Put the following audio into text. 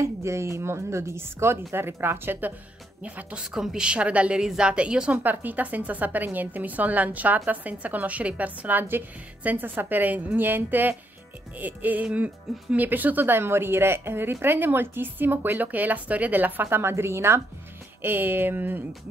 Di Mondo Disco di Terry Pratchett mi ha fatto scompisciare dalle risate. Io sono partita senza sapere niente, mi sono lanciata senza conoscere i personaggi, senza sapere niente e mi è piaciuto da morire. Riprende moltissimo quello che è la storia della fata madrina e